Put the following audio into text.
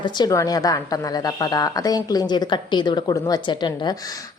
അരച്ചിടുവാണെങ്കിൽ അതാണ് കേട്ടോ നല്ലത്. അപ്പോൾ അത് ഞാൻ ക്ലീൻ ചെയ്ത് കട്ട് ചെയ്ത് ഇവിടെ കൊടുന്ന് വെച്ചിട്ടുണ്ട്.